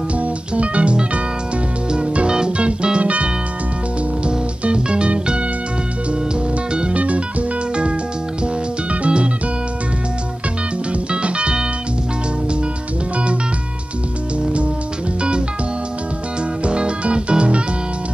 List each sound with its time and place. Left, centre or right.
0.1 s music: right
4.3 s music: right
6.7 s music: right
7.0 s music: right
9.0 s music: right
10.9 s music: right
16.6 s music: right